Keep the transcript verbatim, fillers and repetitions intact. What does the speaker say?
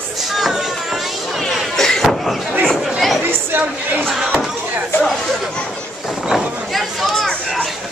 Get his arm!